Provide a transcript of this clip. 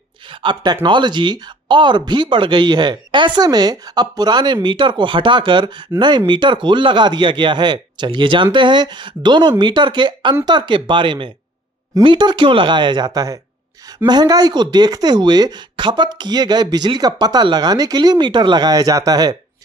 अब टेक्नोलॉजी और भी बढ़ गई है। ऐसे में अब पुराने मीटर को हटाकर नए मीटर को लगा दिया गया है। चलिए जानते हैं दोनों मीटर के अंतर के बारे में। मीटर क्यों लगाया जाता है? महंगाई को देखते हुए खपत किए गए बिजली का पता लगाने के लिए मीटर लगाया जाता है।